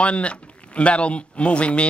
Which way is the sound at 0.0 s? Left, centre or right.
Left.